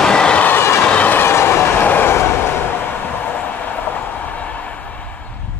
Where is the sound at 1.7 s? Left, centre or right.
Left.